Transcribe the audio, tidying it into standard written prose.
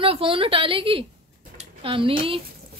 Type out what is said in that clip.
Phone उठा लेगी कामनी।